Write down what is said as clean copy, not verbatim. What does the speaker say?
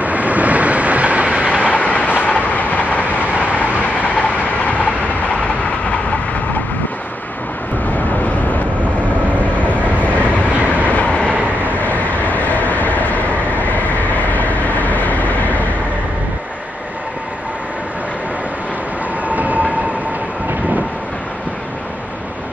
(no speech)